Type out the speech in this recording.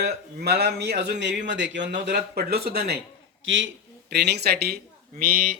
मी अजून नेव्हीमध्ये किंवा नौदलात पडलो सुद्धा नाही की ट्रेनिंगसाठी मी.